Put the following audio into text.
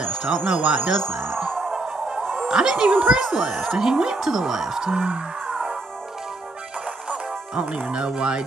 I don't know why it does that. I didn't even press left, and he went to the left. I don't even know why he